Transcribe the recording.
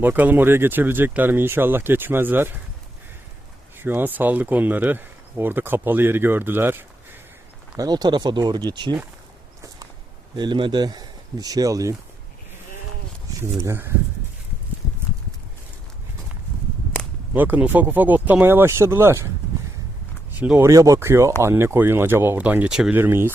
Bakalım oraya geçebilecekler mi? İnşallah geçmezler. Şu an saldık onları. Orada kapalı yeri gördüler. Ben o tarafa doğru geçeyim. Elime de bir şey alayım. Şöyle. Bakın ufak ufak otlamaya başladılar. Şimdi oraya bakıyor anne koyun, acaba oradan geçebilir miyiz?